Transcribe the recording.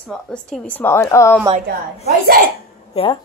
Small, this TV small, and oh my god. Bryson! Yeah?